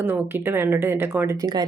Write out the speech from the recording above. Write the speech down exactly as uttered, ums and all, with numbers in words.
നോക്കിയിട്ട് വേണം കേട്ടോ ഇതിന്റെ ക്വാണ്ടിറ്റിയും.